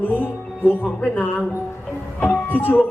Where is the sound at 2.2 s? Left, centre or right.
Left.